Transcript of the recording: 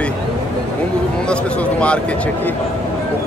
Uma das pessoas do marketing aqui, o